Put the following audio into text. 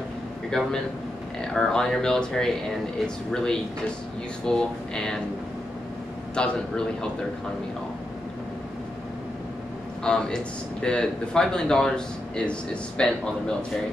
Your government or on your military, and it's really just useful and doesn't really help their economy at all. It's the $5 billion is spent on their military.